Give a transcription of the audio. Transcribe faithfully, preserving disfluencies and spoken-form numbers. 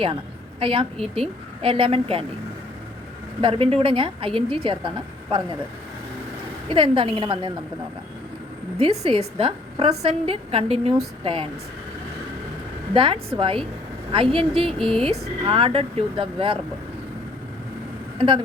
ആണ്. I am eating a lemon candy. വെർബിന്റെ കൂടെ ഞാൻ I N G ചേർത്താണ് പറഞ്ഞത്. ഇതെന്താണ് ഇങ്ങനെ വന്നതെന്ന് നമുക്ക് നോക്കാം. This is the present continuous tense. That's why I N G is added to the verb. എന്താണെന്ന്?